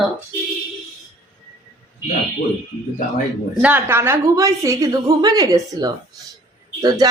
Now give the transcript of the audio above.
না, কই, তুই তো টানাই ঘুমাইছিস। না, টানা ঘুমাইছি, কিন্তু ঘুম ভেঙে গেছিল। তো।